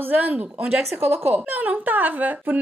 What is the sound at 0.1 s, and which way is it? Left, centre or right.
Speech, right.